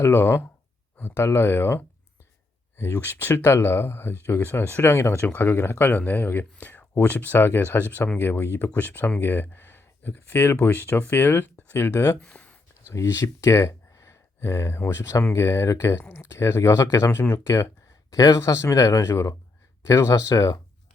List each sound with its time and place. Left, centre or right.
0.0 s speech: left
2.9 s speech: left
5.2 s speech: left
12.2 s a sound: centre
12.9 s speech: left
17.1 s speech: left
17.3 s speech: left
18.1 s speech: left
18.3 s speech: left